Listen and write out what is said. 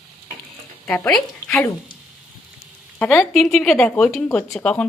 তারপরে হালুম। সাধারণত তিন তিনকে দেখো ওয়েটিং করছে কখন।